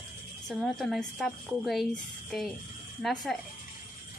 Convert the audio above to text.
So mo to nag-stop ko, guys, kay nasa.